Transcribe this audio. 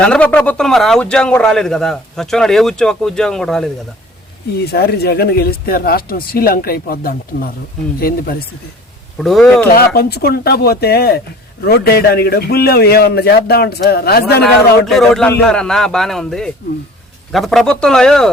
చంద్రబాబు ప్రభుత్వం మరి ఆ ఉద్యోగం కూడా రాలేదు కదా. సచివాలయం ఏ ఉద్యోగం ఒక్క ఉద్యోగం కూడా రాలేదు కదా. ఈసారి జగన్ గెలిస్తే రాష్ట్రం శ్రీలంక అయిపోద్ది అంటున్నారు. ఏంది పరిస్థితి? ఇప్పుడు ఇట్లా పంచుకుంటా పోతే రోడ్డు వేయడానికి డబ్బులు లేవు, ఏమన్నా చేద్దామంటే సార్ రాజధాని రోడ్లు రోడ్లు అంటున్నారన్నా బానే ఉంది. గత ప్రభుత్వంలో.